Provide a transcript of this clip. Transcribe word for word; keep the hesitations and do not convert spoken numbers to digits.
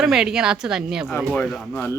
മേടിക്കാൻ അച്ഛൻ തന്നെയാ പോയത്. ആ പോയത് അന്ന് നല്ല.